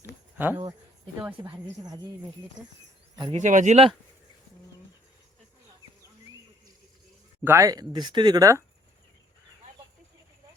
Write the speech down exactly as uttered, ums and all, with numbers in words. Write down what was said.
हा? हो, तिथं अशी भारगीची भाजी भेटली तर. भारगीच्या भाजीला गाय दिसते तिकडं.